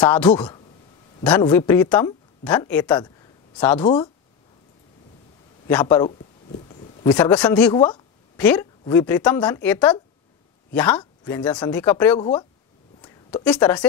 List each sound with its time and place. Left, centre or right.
0.1 s speech: centre
3.8 s speech: centre
5.7 s speech: centre
6.5 s a sound: left
7.2 s speech: centre
7.7 s speech: centre
8.4 s a woman's voice: centre
13.4 s speech: centre